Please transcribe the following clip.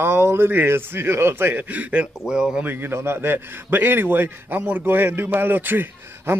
All it is, you know what I'm saying? And well, I mean, you know, not that. But anyway, I'm going to go ahead and do my little trick. I'm